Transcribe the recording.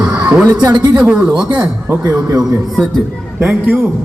പൊളിച്ചടക്കിട്ടേ പോവുള്ളൂ. Okay. Okay. Set. Thank you.